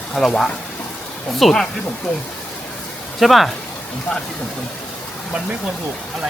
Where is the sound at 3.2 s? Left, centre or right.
Centre.